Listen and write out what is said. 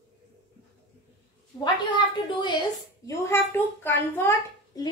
What you have to do is you have to convert